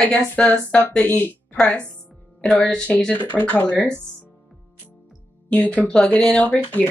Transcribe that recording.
I guess the stuff that you press in order to change the different colors. You can plug it in over here.